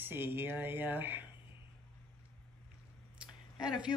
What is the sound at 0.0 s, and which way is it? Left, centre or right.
Speech, centre.